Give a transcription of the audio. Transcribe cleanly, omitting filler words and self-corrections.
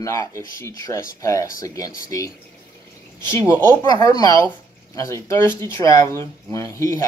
Not if she trespass against thee. She will open her mouth as a thirsty traveler when he